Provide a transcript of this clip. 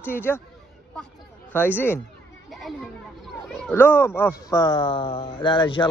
النتيجة؟ 1-0. فايزين؟ لا لهم. لهم. افا، لا لا، ان شاء.